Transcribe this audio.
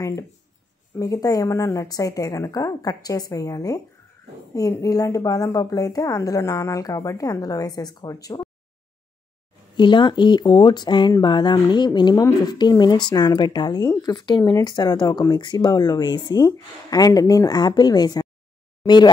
And మిగతా ఏమైనా nuts అయితే కనుక కట్ చేసి వేయాలి. ఇలాంటి బాదం పప్పులు అయితే అందులో నానాలి కాబట్టి అందులో వేసేసుకోవచ్చు. ఇలా ఈ ఓట్స్ అండ్ బాదాంని మినిమం 15 మినిట్స్ నానబెట్టాలి. 15 మినిట్స్ తర్వాత ఒక మిక్సీ బౌల్లో వేసి, అండ్ నేను యాపిల్ వేసాను. మీరు